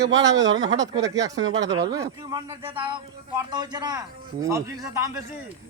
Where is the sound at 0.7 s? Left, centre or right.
Centre.